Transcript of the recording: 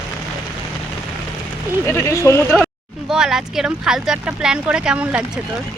এটা সমুদ্র। বল, আজকে এরকম ফালতু একটা প্ল্যান করে কেমন লাগছে তোর?